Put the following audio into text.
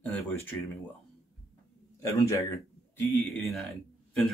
And they've always treated me well. Edwin Jagger, DE89, Finzer